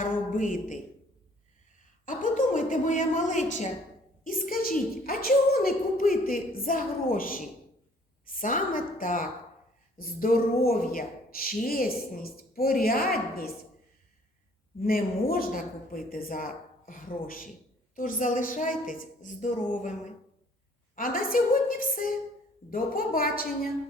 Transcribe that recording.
Робити. А подумайте, моя малеча, і скажіть, а чого не купити за гроші? Саме так, здоров'я, чесність, порядність не можна купити за гроші. Тож залишайтесь здоровими. А на сьогодні все. До побачення!